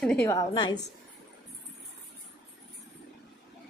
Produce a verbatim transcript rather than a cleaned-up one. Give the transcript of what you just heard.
Wow, nice.